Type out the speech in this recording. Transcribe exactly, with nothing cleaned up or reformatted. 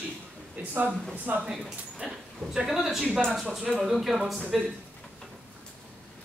It's not, it's not negative. So I cannot achieve balance whatsoever. I don't care about stability.